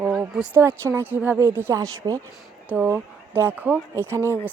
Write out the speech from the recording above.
ও বুঝতে পারছে না কিভাবে এদিকে আসবে। তো দেখো এখানে।